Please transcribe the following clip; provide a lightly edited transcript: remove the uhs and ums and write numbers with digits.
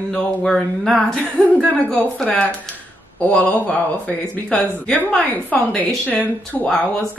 No, we're not gonna go for that all over our face, because give my foundation 2 hours,